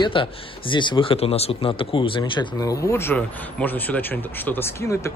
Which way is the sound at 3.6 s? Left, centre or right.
Left.